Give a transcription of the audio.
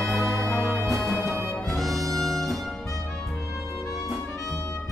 (no speech)